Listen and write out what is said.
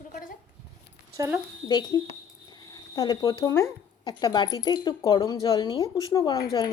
শুরু করা যাক। চলো দেখি। তাহলে প্রথমে একটা বাটিতে একটু গরম জল নিয়ে, উষ্ণ গরম জল।